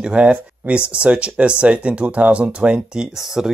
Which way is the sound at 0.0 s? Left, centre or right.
Right.